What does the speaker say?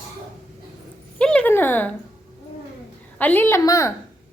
ಎಲ್ಲಿದನ? ಅಲ್ಲಿಲ್ಲಮ್ಮ.